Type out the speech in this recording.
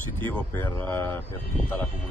Positivo per tutta la comunità.